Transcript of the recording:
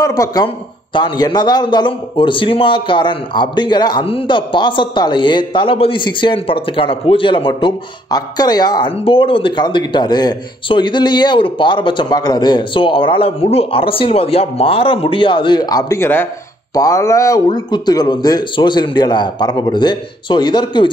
இன்னொரு பக்கம் தான் என்னதான் இருந்தாலும் ஒரு சினிமாக்காரன் அப்படிங்கிற அந்த பாசத்தாலேயே தளபதி 69 படத்துக்கான பூஜையில் மட்டும் அக்கறையாக அன்போடு வந்து கலந்துக்கிட்டாரு. ஸோ இதுலேயே ஒரு பாரபட்சம் பார்க்குறாரு. ஸோ அவரால் முழு அரசியல்வாதியாக மாற முடியாது அப்படிங்கிற பல உள்குத்துகள் வந்து சோசியல் மீடியாவில் பரப்பப்படுது. ஸோ இதற்கு